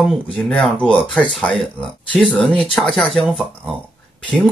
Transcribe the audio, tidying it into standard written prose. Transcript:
母亲这样做太残忍了。其实呢，恰恰相反啊，贫。